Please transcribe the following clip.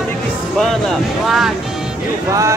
Amigo Hispana. E o Wagner.